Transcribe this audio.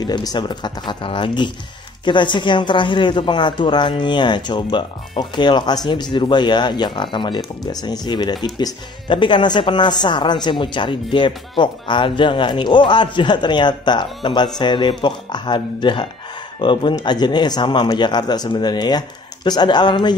Tidak bisa berkata-kata lagi. Kita cek yang terakhir yaitu pengaturannya. Coba. Oke, lokasinya bisa dirubah ya. Jakarta sama Depok biasanya sih beda tipis. Tapi karena saya penasaran, saya mau cari Depok. Ada nggak nih? Oh, ada ternyata. Tempat saya Depok ada. Walaupun ajarnya sama sama Jakarta sebenarnya ya. Terus ada alarmnya.